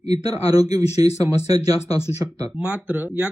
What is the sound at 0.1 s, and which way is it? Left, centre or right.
Speech, right.